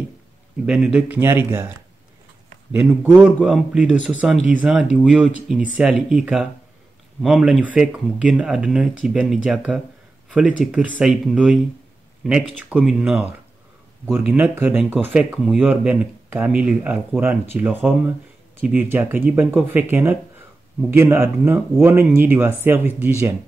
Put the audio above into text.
Benn dëkk ñaari gaar. Benn góor gu am plus de 70 ans di wuyoo ci initial yi IK, moom lañu fekk mu génn àdduna ci benn jàkka fële ca kër Sayib Ndoy nekk ci commune nord. Góor gi nag dañ ko fekk mu yor benn kaamil alxuraan ci loxoom ci biir jàkka ji. Bañ ko fekkee nag mu génn àdduna, woo nañ ñii di waa service d'hygiène.